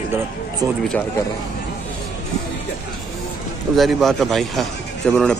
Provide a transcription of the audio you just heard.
ज़रा सोच विचार कर रहा हूँ। तो ज़ाहिर बात है भाई, हाँ, जब उन्होंने।